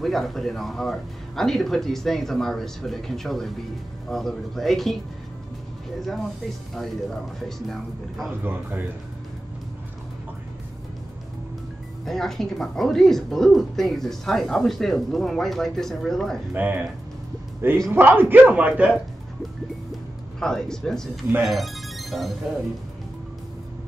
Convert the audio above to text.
We gotta put it on hard. I need to put these things on my wrist for the controller be all over the place. Hey, is that one facing? Oh yeah, that one facing down. We good to go. I was going crazy. Dang, I can't get my. Oh, these blue things is tight. I wish they were blue and white like this in real life. Man. You can probably get them like that. Probably expensive. Man, trying to tell you.